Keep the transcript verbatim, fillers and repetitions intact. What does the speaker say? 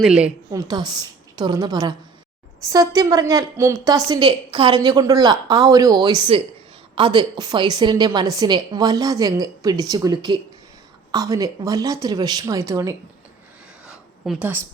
ഇല്ലേ മുംതാസ്, തുറന്നു പറ. സത്യം പറഞ്ഞാൽ മുംതാസിന്റെ കരഞ്ഞുകൊണ്ടുള്ള ആ ഒരു വോയിസ് അത് ഫൈസലിന്റെ മനസ്സിനെ വല്ലാതെ അങ്ങ് പിടിച്ചു കുലുക്കി. അവന് വല്ലാത്തൊരു വിഷമായി തോന്നി. മുംതാസ്.